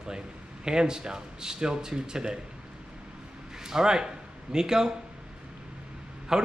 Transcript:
Plane, hands down, still to today. All right, Nico, how